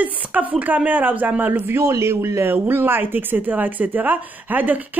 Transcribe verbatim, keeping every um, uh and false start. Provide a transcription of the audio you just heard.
السقف والكاميرا زعما ال violet وال light et cetera et cetera هذاك.